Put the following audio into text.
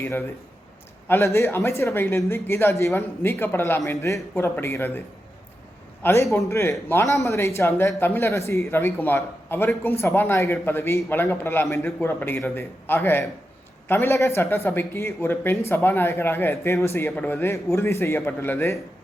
அல்லது அமைச்சரவையிலிருந்து கீதா ஜீவன் நீக்கப்படலாம் என்று கூறப்படுகிறது. அதேபோன்று மானாமதுரை சார்ந்த தமிழரசி ரவிக்குமார் அவருக்கும் சபாநாயகர் பதவி வழங்கப்படலாம் என்று கூறப்படுகிறது. ஆக தமிழக சட்டசபைக்கு ஒரு பெண் சபாநாயகராக தேர்வு செய்யப்படுவது உறுதி செய்யப்பட்டுள்ளது.